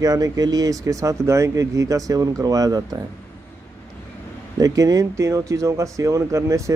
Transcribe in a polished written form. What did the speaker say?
आने के लिए इसके साथ गाय के घी का सेवन करवाया जाता है। लेकिन इन तीनों चीज़ों का सेवन करने से।